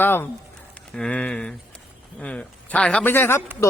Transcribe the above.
เออ เออใช่ครับไม่ใช่ครับโดด